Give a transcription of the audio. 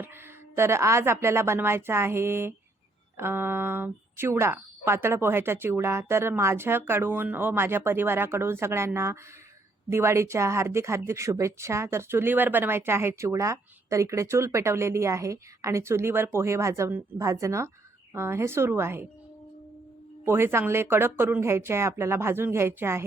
तर आज आपल्याला बनवायचा आहे चिवडा, पातळ पोह्याचा चिवडा. तर माझ्याकडून व माझ्या परिवाराकडून सगळ्यांना दिवाळीच्या हार्दिक हार्दिक शुभेच्छा. तर चुलीवर बनवायचा आहे चिवडा. तर इकडे चूल पेटवलेली आहे आणि चुलीवर पोहे भाजणं हे सुरू आहे. पोहे चांगले कडक करून घ्यायचे आहे, आपल्याला भाजून घ्यायचे आहे.